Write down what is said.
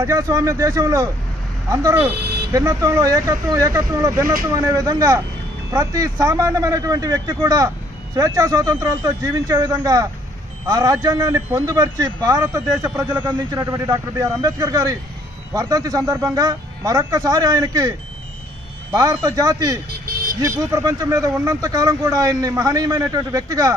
ప్రజాస్వామ్య దేశంలో అందరూ భిన్నత్వంలో ఏకత్వం, ఏకత్వంలో భిన్నత్వం అనే విధంగా ప్రతి సామాన్యమైనటువంటి వ్యక్తి కూడా స్వేచ్ఛా స్వాతంత్రాలతో జీవించే విధంగా ఆ రాజ్యాంగాన్ని పొందుపరిచి భారతదేశ ప్రజలకు అందించినటువంటి డాక్టర్ బిఆర్ అంబేద్కర్ గారి వర్ధంతి సందర్భంగా మరొక్కసారి ఆయనకి భారత జాతి ఈ భూప్రపంచం మీద ఉన్నంత కాలం కూడా ఆయన్ని మహనీయమైనటువంటి వ్యక్తిగా.